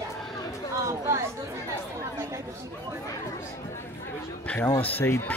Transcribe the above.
Palisade.